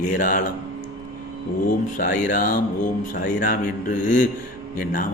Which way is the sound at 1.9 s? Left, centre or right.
Left.